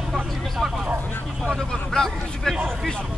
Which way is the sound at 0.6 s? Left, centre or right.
Centre.